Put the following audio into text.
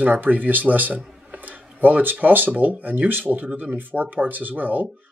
In our previous lesson. While it's possible and useful to do them in four parts as well,